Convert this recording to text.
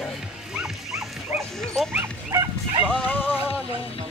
Hop.